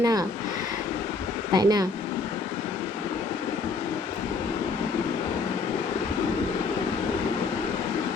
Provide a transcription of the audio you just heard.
না, তাই না?